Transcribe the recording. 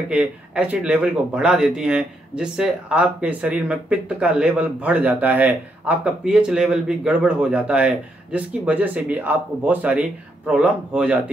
के acid level को बढ़ा देती हैं, जिससे आपके शरीर में पित्त का लेवल बढ़ जाता है, आपका पीएच लेवल भी गड़बड़ हो जाता है, जिसकी वजह से भी आपको बहुत सारी प्रॉब्लम हो जाती।